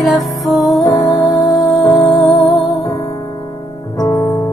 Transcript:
La faute.